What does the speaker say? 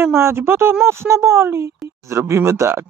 Bo to mocno boli. Zrobimy tak.